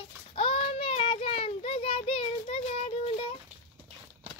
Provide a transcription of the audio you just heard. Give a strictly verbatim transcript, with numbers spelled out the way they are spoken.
ओ मेरा जान तुझे दिल तुझे ढूंढे.